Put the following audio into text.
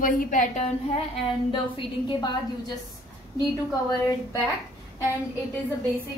वही pattern है and feeding के बाद you just need to cover it back and it is a basic.